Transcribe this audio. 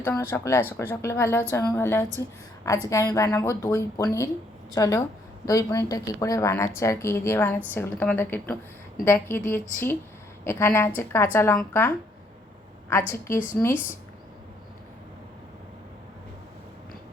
তোমরা সকলে? আশা করি সকলে ভালো আছো, আমি ভালো আছি। আজকে আমি বানাবো দই পনির। চলো দই পনিরটা কী করে বানাচ্ছি আর কী দিয়ে বানাচ্ছি সেগুলো তোমাদেরকে একটু দেখিয়ে দিয়েছি। এখানে আছে কাঁচা লঙ্কা, আছে কিশমিশ।